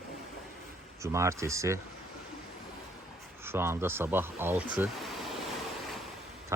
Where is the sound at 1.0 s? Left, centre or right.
Centre.